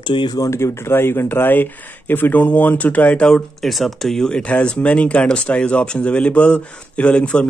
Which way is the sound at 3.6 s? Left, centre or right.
Centre.